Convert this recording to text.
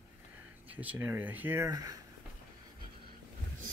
Kitchen area here.